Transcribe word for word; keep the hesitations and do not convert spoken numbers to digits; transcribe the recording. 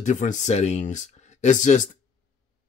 Different settings. It's just,